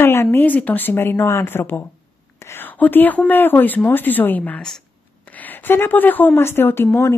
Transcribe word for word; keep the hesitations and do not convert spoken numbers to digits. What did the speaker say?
Ταλανίζει τον σημερινό άνθρωπο. Ότι έχουμε εγωισμό στη ζωή μας. Δεν αποδεχόμαστε ότι μόνοι